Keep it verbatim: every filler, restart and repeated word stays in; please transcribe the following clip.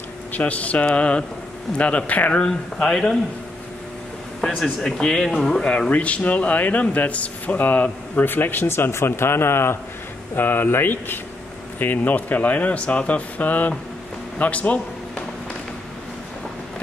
Just uh, another pattern item. This is again a regional item. That's uh, reflections on Fontana uh, Lake in North Carolina, south of uh, Knoxville.